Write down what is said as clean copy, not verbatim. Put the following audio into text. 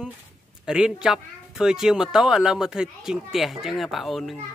រៀនចប់ធ្វើជាងម៉ូតូឥឡូវមកធ្វើជាងផ្ទះអញ្ចឹងប៉ាអូននឹង។